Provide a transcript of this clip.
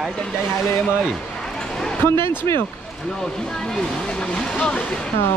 Condensed milk. Oh.